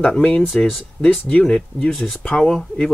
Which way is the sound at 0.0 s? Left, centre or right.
Centre.